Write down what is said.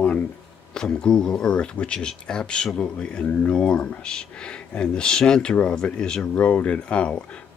One from Google Earth, which is absolutely enormous, and the center of it is eroded out.